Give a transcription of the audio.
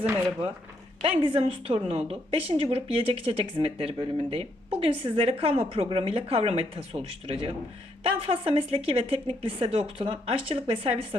Merhaba. Ben Gizem Ustatorunoğlu. 5. Grup Yiyecek İçecek Hizmetleri bölümündeyim. Bugün sizlere Canva programı ile kavram haritası oluşturacağım. Ben Fatsa Mesleki ve Teknik Lisede okutulan aşçılık ve servis